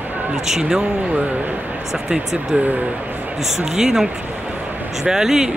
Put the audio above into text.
Les chinos, certains types de souliers. Donc, je vais aller